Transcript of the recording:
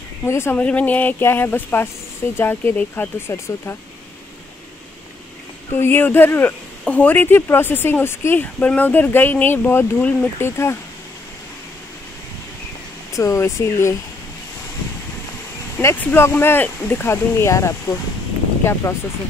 मुझे समझ में नहीं आया क्या है, बस पास से जाके देखा तो सरसों था। तो ये उधर हो रही थी प्रोसेसिंग उसकी, पर मैं उधर गई नहीं, बहुत धूल मिट्टी था, तो इसीलिए नेक्स्ट ब्लॉग में दिखा दूंगी यार आपको क्या प्रोसेस है।